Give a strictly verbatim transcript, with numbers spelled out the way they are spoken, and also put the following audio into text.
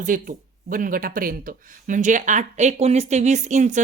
येतो बनगटापर्यंत, म्हणजे आठ एकोणीस ते वीस इंच.